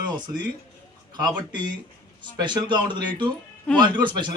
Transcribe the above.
వస్తుంది కాబట్టి స్పెషల్ గా ఉంటుంది రేటు, క్వాలిటీ కూడా స్పెషల్.